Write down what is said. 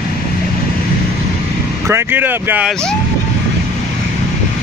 Crank it up, guys.